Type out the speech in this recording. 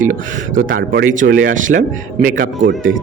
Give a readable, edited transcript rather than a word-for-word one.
তো তারপরেই চলে আসলাম মেকআপ করতে।